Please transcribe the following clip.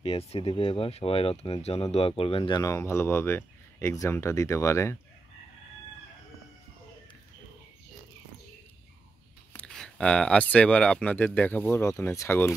PSC দিবে এবার। সবাই রতনের জন্য দোয়া করবেন যেন ভালোভাবে এক্সামটা দিতে পারে। আচ্ছা, এবার আপনাদের দেখাবো রতনের ছাগল।